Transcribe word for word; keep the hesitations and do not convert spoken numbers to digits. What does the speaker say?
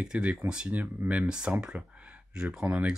Des consignes, même simples. Je vais prendre un exemple.